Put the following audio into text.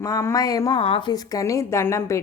మా అమ్మాయి ఏమో ఆఫీస్ కని దండం పెట్టి.